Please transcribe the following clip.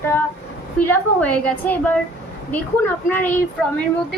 Feel আপও হয়ে গেছে। এবার দেখুন আপনার এই ফর্মের মধ্যে।